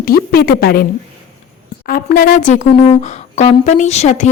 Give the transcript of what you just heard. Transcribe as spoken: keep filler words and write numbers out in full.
পেতে পারেন। আপনারা যে কোনো কোম্পানির সাথে।